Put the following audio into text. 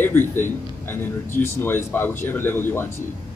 Everything and then reduce noise by whichever level you want to.